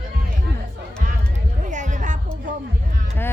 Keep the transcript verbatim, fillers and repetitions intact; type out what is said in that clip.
ผู้ใหญ่จะพาปูพรม เอ